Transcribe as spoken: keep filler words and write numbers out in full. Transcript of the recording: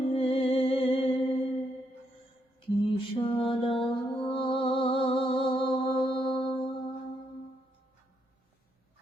কিশলয়।